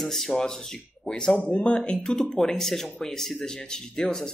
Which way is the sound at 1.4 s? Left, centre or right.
Left.